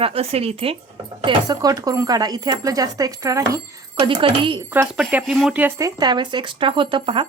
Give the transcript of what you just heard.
असेल इथे ते असं कट करून काढा. इथे आपलं जास्त एक्स्ट्रा नाही. कधी कधी क्रॉसपट्टी आपली मोठी असते, त्यावेळेस एक्स्ट्रा होतं पहा.